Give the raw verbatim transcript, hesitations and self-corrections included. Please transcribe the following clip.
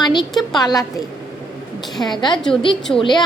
মানিককে পালাতে। ঘ্যাগা যদি চলে।